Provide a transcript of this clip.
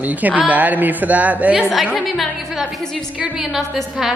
You can't be mad at me for that, babe. Yes, I can be mad at you for that because you've scared me enough this past